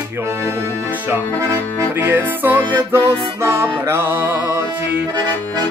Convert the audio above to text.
Dievča, triesok dosť nabráti.